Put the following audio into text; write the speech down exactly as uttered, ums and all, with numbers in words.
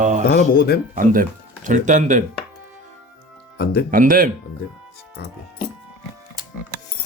나 하나 먹어도 됨? 안 됨. 절대 안 됨. 안 됨? 안 됨. 안 됨. 까비.